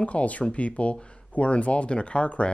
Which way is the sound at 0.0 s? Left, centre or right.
Left.